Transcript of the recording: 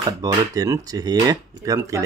Khat bol utin, hiche hi ipi ham tile.